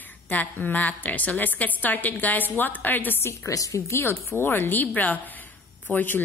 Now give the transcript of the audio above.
that matters. So let's get started, guys. What are the secrets revealed for Libra for July?